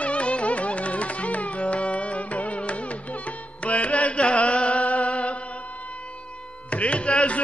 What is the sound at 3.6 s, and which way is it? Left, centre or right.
Music, left.